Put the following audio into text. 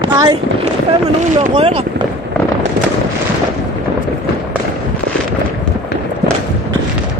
Ej, det er fandme nogen, der rykker.